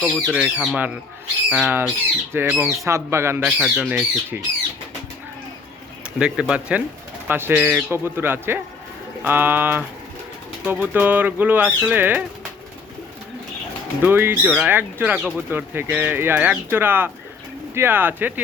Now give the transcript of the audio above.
কবুতরের খামার এবং ছাদ বাগান দেখার জন্য এসেছি। দেখতে পাচ্ছেন পাশে কবুতর আছে। কবুতরগুলো আসলে দুই জোড়া, এক জোড়া কবুতর থেকে এক জোড়া টিয়া আছে।